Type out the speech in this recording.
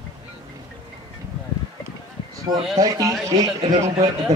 Score 38 रनों पर।